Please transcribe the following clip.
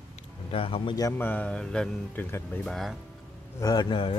Thành ra không có dám lên truyền hình bậy bạ.